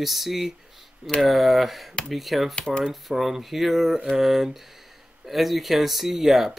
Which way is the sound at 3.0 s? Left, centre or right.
Centre.